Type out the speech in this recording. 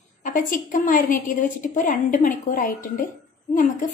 അപ്പോൾ chicken marinate ചെയ്ത് വെച്ചിട്ട് ഇപ്പോൾ 2 മണിക്കൂറായിട്ടുണ്ട്. നമുക്ക്